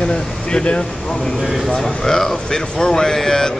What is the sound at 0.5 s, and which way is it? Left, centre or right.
Speech, left.